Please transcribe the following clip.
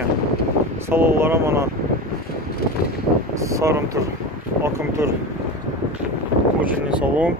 Salonlar mana sarimtir, oqimtir кожаный salon.